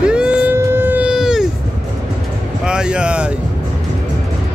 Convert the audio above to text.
Ai, ai.